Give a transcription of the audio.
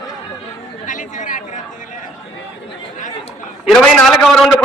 24వ round.